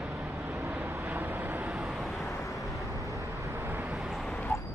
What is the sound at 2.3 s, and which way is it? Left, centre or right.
Vehicle, left.